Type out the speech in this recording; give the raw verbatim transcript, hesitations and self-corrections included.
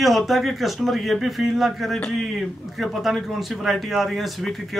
ये होता है कि कस्टमर ये भी फील ना करे जी कि पता नहीं कौन सी वैरायटी आ रही है, स्विक क्या।